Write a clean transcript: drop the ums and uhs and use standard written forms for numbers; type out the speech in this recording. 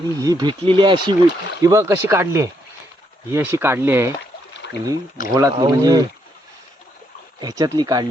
ही भेटलेली आहे अशी. ही बघ कशी काढली आहे, ही अशी काढली आहे आणि होलातली म्हणजे ह्याच्यातली काढली.